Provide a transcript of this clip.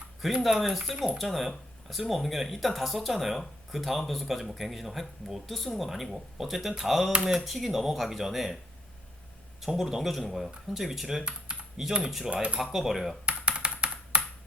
그린 다음에 쓸모 없잖아요. 아, 쓸모 없는 게 아니라 일단 다 썼잖아요. 그 다음 변수까지 뭐 갱신을 뭐 또 쓰는 건 아니고 어쨌든 다음에 tick이 넘어가기 전에 정보를 넘겨주는 거예요. 현재 위치를 이전 위치로 아예 바꿔버려요.